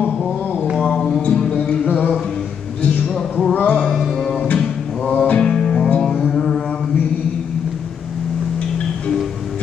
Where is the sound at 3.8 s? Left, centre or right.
Centre.